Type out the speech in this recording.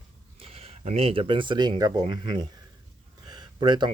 อันนี้จะเป็นสลิงครับผมนี่ ผู้ใดต้อง